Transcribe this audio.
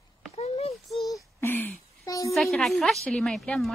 C'est ça qui raccroche, j'ai les mains pleines, moi.